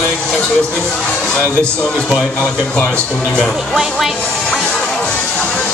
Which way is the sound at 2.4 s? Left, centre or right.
Left.